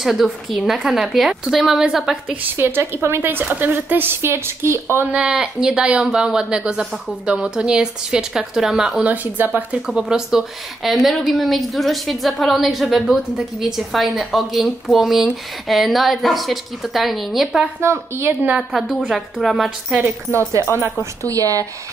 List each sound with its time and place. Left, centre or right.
0.0 s a woman's voice: centre
2.5 s a woman's voice: right
5.1 s speech: centre
9.0 s speech: right
10.0 s a woman's voice: centre
17.7 s speech: right
19.4 s a woman's voice: centre
20.6 s a woman's voice: right
21.0 s a woman's voice: right